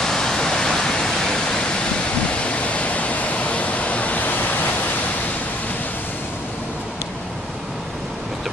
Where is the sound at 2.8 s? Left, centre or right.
Left.